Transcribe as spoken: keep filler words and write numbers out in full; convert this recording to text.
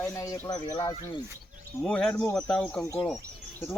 નહીં, એકલા વેલા છે. હું હેડ, હું બતાવું કંકોળો. કેટલો.